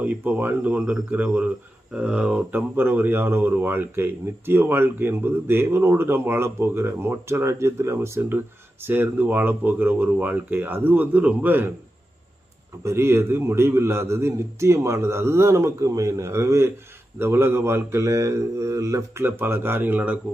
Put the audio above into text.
இப்போ வாழ்ந்து கொண்டிருக்கிற ஒரு டெம்பரவரியான ஒரு வாழ்க்கை. நித்திய வாழ்க்கை என்பது தேவனோடு நாம் வாழப்போகிற, மோட்ச ராஜ்யத்தில் நம்ம சென்று சேர்ந்து வாழப்போகிற ஒரு வாழ்க்கை. அது ரொம்ப பெரியது, முடிவில்லாதது, நித்தியமானது. அதுதான் நமக்கு மெயின். ஆகவே இந்த உலக வாழ்க்கையில் லெஃப்டில் பல காரியங்கள் நடக்கும்.